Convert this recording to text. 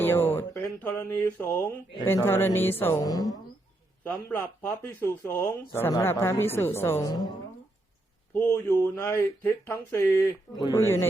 โยชน์ เป็นธรณีสงฆ์ เป็นธรณีสงฆ์ สำหรับพระภิกษุสงฆ์ สำหรับพระภิกษุสงฆ์ ผู้อยู่ในทิศทั้งสี่ ผู้อยู่ใน